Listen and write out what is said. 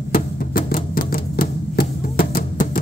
(no speech)